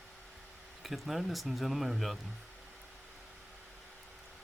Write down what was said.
Fikret neredesin canım evladım?